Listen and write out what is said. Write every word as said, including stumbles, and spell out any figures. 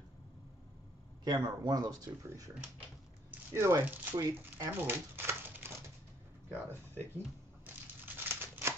Can't remember. One of those two, pretty sure. Either way, sweet. Emerald. Got a thickie.